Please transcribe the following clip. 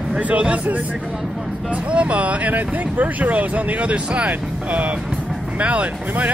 So this is Toma, and I think Bergerault is on the other side. Mallet. We might